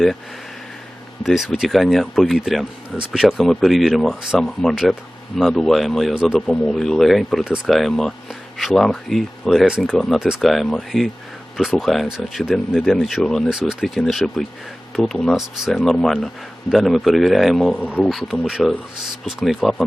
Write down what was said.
Десь витікання повітря. Спочатку ми перевіримо сам манжет, надуваємо його за допомогою легень, притискаємо шланг і легесенько натискаємо. І прислухаємося, чи ніде нічого не свистить і не шипить. Тут у нас все нормально. Далі ми перевіряємо грушу, тому що спускний клапан.